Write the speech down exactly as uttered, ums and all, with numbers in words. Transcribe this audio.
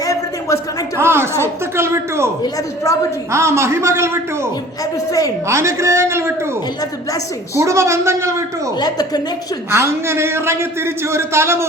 Everything was connected ആ to his life. സ്വത്തുക്കൾ വിട്ടു. He left his property. ആ മഹിമകൾ വിട്ടു. He left his fame. അനുഗ്രഹങ്ങൾ വിട്ടു. He left the blessings. കുടുംബ ബന്ധങ്ങൾ വിട്ടു. He left the connections. അങ്ങനെ ഇറങ്ങി തിരിച്ച് ഒരു തലമുറ.